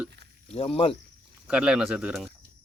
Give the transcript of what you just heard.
ML. கடலை எண்ணெய் சேர்த்துக்கிறேங்க.